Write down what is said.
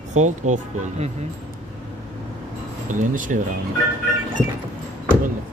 Hold off bo'ldi. Endi ishlayveramiz. Bo'ldi.